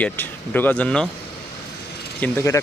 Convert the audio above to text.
Gate ঢোকার জন্য, কিন্তু এটা।